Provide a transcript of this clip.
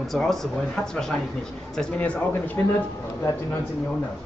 Und so rauszuholen, hat es wahrscheinlich nicht. Das heißt, wenn ihr das Auge nicht findet, bleibt im 19. Jahrhundert.